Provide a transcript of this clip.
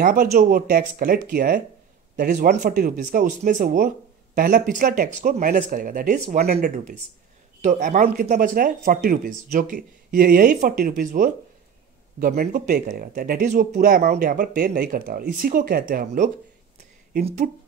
यहाँ पर जो वो टैक्स कलेक्ट किया है that is 140 rupees का, उसमें से वो पहला पिछला टैक्स को माइनस करेगा, that is 100 rupees. तो अमाउंट कितना बच रहा है? 40 रुपीज़, जो कि यही 40 रुपीज़ वो गवर्नमेंट को पे करेगा। That is वो पूरा अमाउंट यहाँ पर पे नहीं करता। और इसी को कहते हैं हम लोग इनपुट।